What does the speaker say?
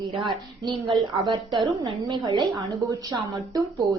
நீங்கள் அவர் தரும் நன்மைகளை அனுபவிச்சா மட்டும் போதும்.